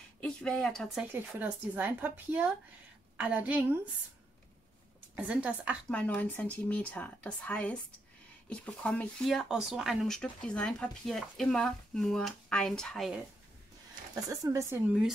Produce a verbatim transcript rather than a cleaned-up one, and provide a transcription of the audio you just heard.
Ich wäre ja tatsächlich für das Designpapier. Allerdings sind das acht mal neun Zentimeter. Das heißt, ich bekomme hier aus so einem Stück Designpapier immer nur ein Teil. Das ist ein bisschen mühsam.